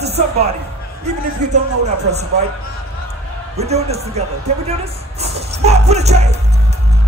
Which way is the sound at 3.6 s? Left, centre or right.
Centre.